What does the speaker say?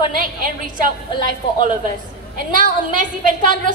Connect and reach out alive for all of us. And now a massive and thunderous